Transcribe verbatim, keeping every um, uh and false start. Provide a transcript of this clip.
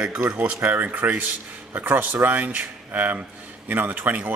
A good horsepower increase across the range. Um, you know, on the twenty horse.